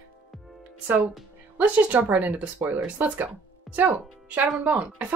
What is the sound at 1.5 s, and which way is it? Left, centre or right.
A woman's voice, right.